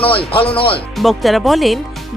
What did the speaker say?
নয়, ভালো নয়। বক্তারা বলেন,